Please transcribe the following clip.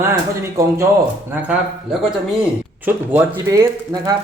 มาก็จะมีกล่องจอนะครับ แล้วก็จะมีชุดหัว GPS นะครับ